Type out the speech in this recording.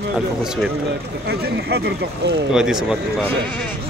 1500 درهم. وهادي تبارك الله.